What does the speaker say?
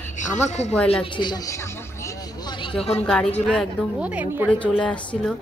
আমার খুব ভয় লাগছিল যখন গাড়িগুলো একদম উপরে চলে আসছিল।